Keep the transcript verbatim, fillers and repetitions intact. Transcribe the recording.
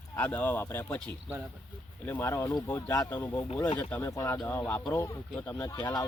આ દવા વાપર્યા પછી. બરાબર. એટલે મારો અનુભવ, જાત અનુભવ બોલે છે. તમે પણ આ દવા વાપરો તો તમને ખ્યાલ આવશે.